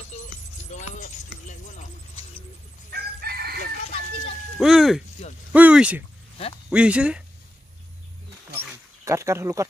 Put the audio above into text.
ঐ ঐ, ঐ আহিছে, ঐ আহিছে যে। কাট কাট হলো কাট।